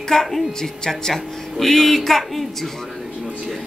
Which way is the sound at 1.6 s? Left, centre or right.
Centre.